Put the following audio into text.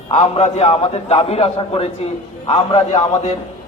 আমরা যে আমাদের দাবির আশা করেছি, আমরা যে আমাদের